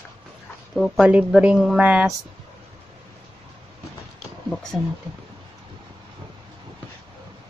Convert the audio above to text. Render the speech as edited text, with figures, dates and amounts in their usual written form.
Ito, palibreng mask. Buksan natin.